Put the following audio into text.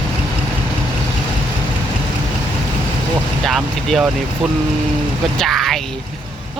โอ้จามทีเดียวนี่ฝุ่นกระจาย